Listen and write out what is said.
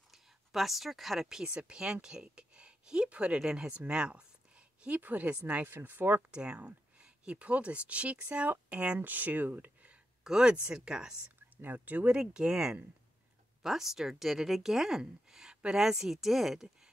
Buster cut a piece of pancake. He put it in his mouth. He put his knife and fork down. He pulled his cheeks out and chewed. "Good," said Gus. "Now do it again." Buster did it again, but as he did,